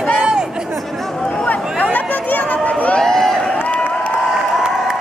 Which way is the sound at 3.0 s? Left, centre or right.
Centre.